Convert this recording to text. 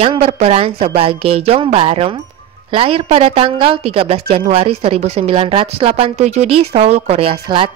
Yang berperan sebagai Jong Bareum, lahir pada tanggal 13 Januari 1987 di Seoul, Korea Selatan.